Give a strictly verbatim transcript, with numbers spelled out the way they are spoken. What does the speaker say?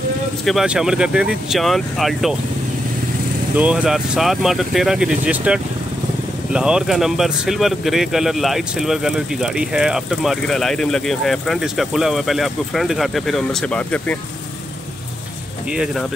उसके बाद शामिल करते हैं जी चांद आल्टो, दो हज़ार सात मॉडल, तेरह की रजिस्टर्ड, लाहौर का number, silver grey colour, light silver colour की गाड़ी है। After market alloy rim लगे हुए हैं। फ्रंट इसका खुला हुआ है, पहले आपको फ्रंट दिखाते हैं, फिर अंदर से बात करते हैं। ये है जनाब।